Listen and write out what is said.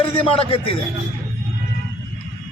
ಖರೀದಿ ಮಾಡಕತ್ತಿದೆ.